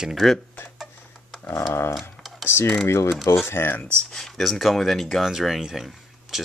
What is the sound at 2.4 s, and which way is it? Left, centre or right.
Speech, left.